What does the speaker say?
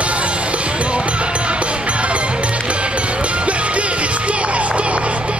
Let's get it started.